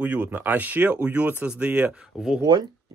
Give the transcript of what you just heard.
Уютно. А ще уют создає вогонь.